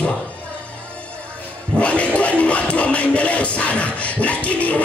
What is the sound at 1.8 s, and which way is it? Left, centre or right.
Music, left.